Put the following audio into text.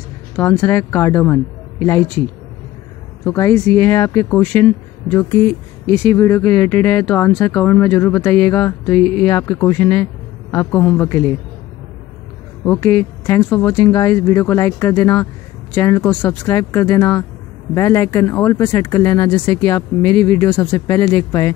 तो आंसर है कार्डमन, इलायची। तो गाइस ये है आपके क्वेश्चन जो कि इसी वीडियो के रिलेटेड है, तो आंसर कमेंट में ज़रूर बताइएगा। तो ये आपके क्वेश्चन है आपको होमवर्क के लिए। Okay, thanks for watching guys. Video को लाइक कर देना, चैनल को सब्सक्राइब कर देना, bell icon all पे सेट कर लेना जिससे कि आप मेरी वीडियो सबसे पहले देख पाए।